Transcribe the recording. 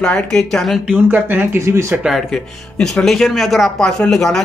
Satellite के channel tune करते हैं किसी भी सैटेलाइट के। इंस्टॉलेशन में अगर आप पासवर्ड लगाना।